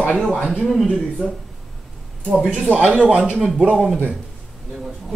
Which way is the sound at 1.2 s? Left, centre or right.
Centre.